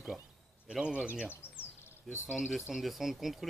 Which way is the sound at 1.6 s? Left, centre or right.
Left.